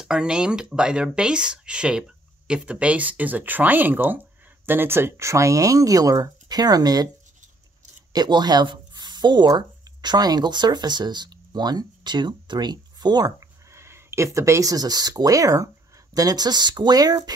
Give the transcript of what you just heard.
Are named by their base shape. If the base is a triangle, then it's a triangular pyramid. It will have four triangle surfaces. 1, 2, 3, 4. If the base is a square, then it's a square.